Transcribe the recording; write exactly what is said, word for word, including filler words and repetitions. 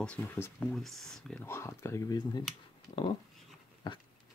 Brauchst du noch fürs Buch, das wäre noch hart geil gewesen. Aber, ach.